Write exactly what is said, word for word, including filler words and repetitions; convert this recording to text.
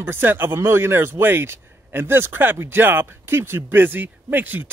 Percent of a millionaire's wage, and this crappy job keeps you busy, makes you